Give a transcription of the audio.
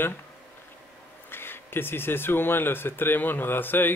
Que si se suman los extremos nos da 6.